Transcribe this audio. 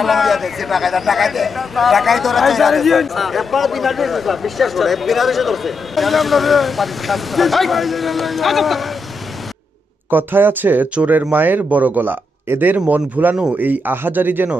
কথায় আছে, চোরের মায়ের বড় গলা। এদের মন ভুলানো এই আহাজারি যেন।